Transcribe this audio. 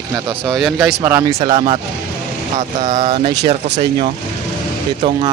Na to. So yan guys, maraming salamat at na-share ko sa inyo itong